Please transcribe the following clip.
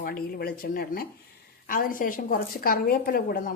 അടിയിൽ വെളിച്ചെണ്ണ ഇടണേ. അതിനുശേഷം കുറച്ച് കറിവേപ്പില കൂടെ.